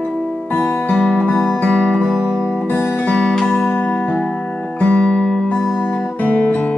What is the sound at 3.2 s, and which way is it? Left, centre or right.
Music, centre.